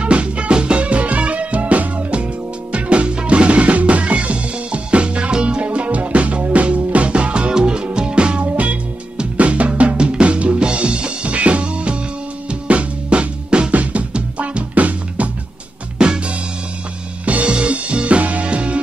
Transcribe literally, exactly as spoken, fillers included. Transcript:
(no speech)